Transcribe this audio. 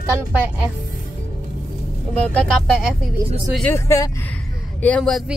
Kan PF. Ke KPF Wiwi Susu juga. Yang buat.